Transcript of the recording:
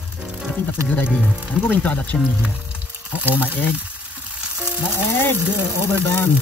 I think that's a good idea. I'm going to add a chimney here. Uh-oh, my egg. My egg! They're overdone.